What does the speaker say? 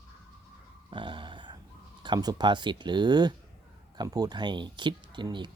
คำสุภาษิตหรือ คำพูดให้คิดกันอีก